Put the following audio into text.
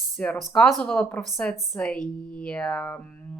Розказувала про все це і.